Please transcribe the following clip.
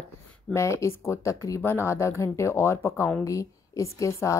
मैं इसको तकरीबन आधा घंटे और पकाऊंगी इसके साथ।